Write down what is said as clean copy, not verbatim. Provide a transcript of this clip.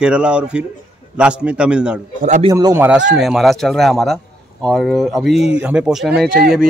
केरला और फिर लास्ट में तमिलनाडु। और अभी हम लोग महाराष्ट्र में हैं, महाराष्ट्र चल रहा है हमारा। और अभी हमें पहुंचने में चाहिए अभी।